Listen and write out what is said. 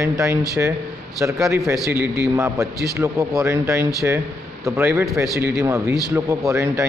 Quarantine છે. સરકારી ફેસિલિટીમાં 25 લોકો ક્વોરન્ટાઇન છે, તો પ્રાઇવેટ ફેસિલિટીમાં 20 લોકો ક્વોરન્ટાઇન.